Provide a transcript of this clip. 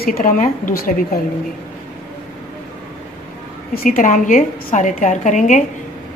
इसी तरह मैं दूसरे भी कर लूँगी। इसी तरह हम ये सारे तैयार करेंगे।